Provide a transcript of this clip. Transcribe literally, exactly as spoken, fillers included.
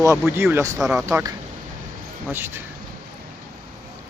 Була будівля стара, так? Бачите.